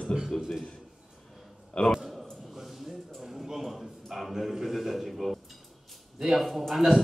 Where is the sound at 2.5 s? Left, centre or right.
Centre.